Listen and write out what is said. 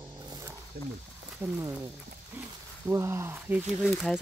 샘물. 샘물. 와, 이 집은 잘.